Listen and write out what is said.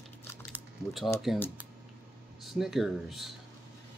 We're talking Snickers.